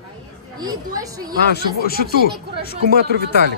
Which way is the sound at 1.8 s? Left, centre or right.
Left.